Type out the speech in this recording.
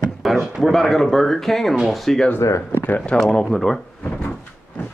We're about to go to Burger King and we'll see you guys there. Okay, Tyler, want to open the door?